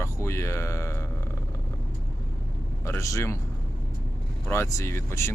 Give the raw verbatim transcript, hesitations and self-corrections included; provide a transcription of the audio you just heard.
Рахує режим праці і відпочинку.